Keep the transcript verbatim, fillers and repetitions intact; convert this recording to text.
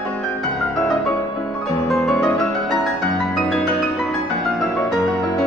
(no speech)